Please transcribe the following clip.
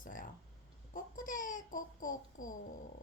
꼬꾸대 꼬꼬꼬.